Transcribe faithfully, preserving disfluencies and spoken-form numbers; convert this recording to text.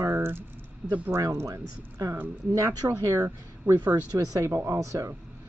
Are the brown ones. Um, natural hair refers to a sable also.